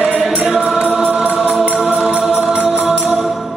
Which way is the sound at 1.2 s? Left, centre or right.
Right.